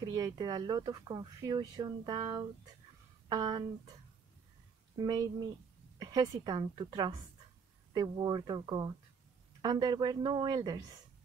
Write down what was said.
Created a lot of confusion, doubt, and made me hesitant to trust the word of God. And there were no elders.